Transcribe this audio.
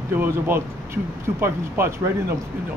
There was about two parking spots right in the